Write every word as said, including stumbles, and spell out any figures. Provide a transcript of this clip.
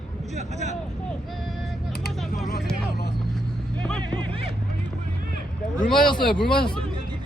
물 마셨어요, 물 마셨어요.